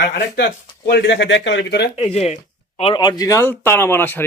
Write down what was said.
আর আরেকটা কোয়ালিটি দেখা দেখ কালারের ভিতরে। এই যে অরিজিনাল তানাবানা শাড়ি।